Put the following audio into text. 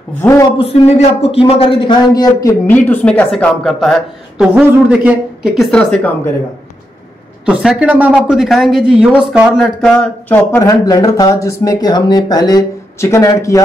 वो आप उसमें भी आपको कीमा करके दिखाएंगे कि मीट उसमें कैसे काम करता है, तो वो जरूर देखें कि किस तरह से काम करेगा। तो सेकंड हम आपको दिखाएंगे जी यो स्कारलेट का chopper hand blender था, जिसमें कि हमने पहले चिकन ऐड किया।